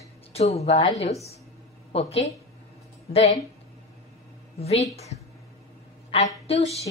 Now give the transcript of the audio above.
Two values. Okay, then with ActiveSheet.